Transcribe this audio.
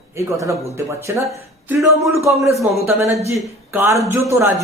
এই কথাটা বলতে পারছে না। তৃণমূল কংগ্রেস মমতা ব্যানার্জি কার্যত।